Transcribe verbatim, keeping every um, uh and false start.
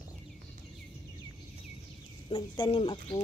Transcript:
Nagtanim ako.